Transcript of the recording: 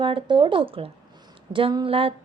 वाढतो ढोकळा. जंगलात.